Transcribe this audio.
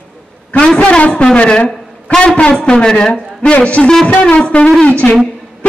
Kanser hastaları, kalp hastaları ve şizofren hastaları için.